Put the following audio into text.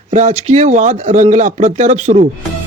राजकीय वाद रंगला, प्रत्यारोप सुरू.